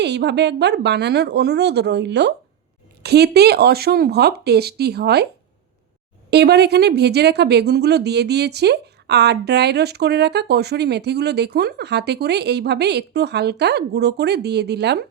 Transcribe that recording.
এইভাবে একবার বানানোর অনুরোধ রইল, খেতে অসম্ভব টেস্টি হয়। এবার এখানে ভেজে রাখা বেগুনগুলো দিয়ে দিয়েছি। আর ড্রাই রোস্ট করে রাখা কসুরি মেথিগুলো দেখুন হাতে করে এইভাবে একটু হালকা গুঁড়ো করে দিয়ে দিলাম।